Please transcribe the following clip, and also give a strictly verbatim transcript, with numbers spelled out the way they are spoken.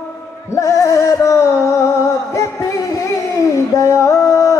लहरा के पी गया।